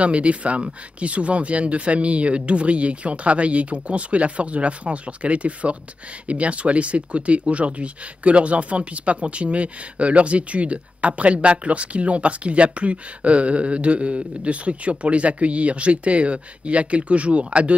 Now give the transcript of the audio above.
Hommes et des femmes qui souvent viennent de familles d'ouvriers, qui ont travaillé, qui ont construit la force de la France lorsqu'elle était forte, eh bien, soient laissés de côté aujourd'hui. Que leurs enfants ne puissent pas continuer leurs études après le bac lorsqu'ils l'ont, parce qu'il n'y a plus de structure pour les accueillir. J'étais il y a quelques jours à